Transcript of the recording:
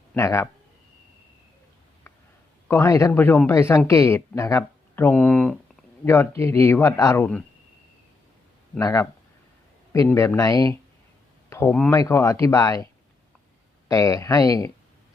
นะครับ ก็ให้ท่านผู้ชมไปสังเกตนะครับ ตรงยอดเจดีย์วัดอรุณ นะครับ เป็นแบบไหน ผมไม่ขออธิบาย แต่ให้